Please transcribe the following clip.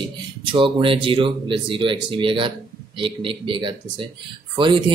6 ગુણ્યા 0 એટલે 0, એક્સની બે ઘાત, એક ને એક બે ઘાત થશે. ફરીથી.